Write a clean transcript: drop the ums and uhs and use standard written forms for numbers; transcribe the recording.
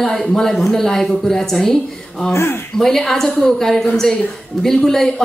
मलाई भन्न लागेको कुरा चाहिँ मैले आजको कार्यक्रम चाहिँ बिल्कुलै।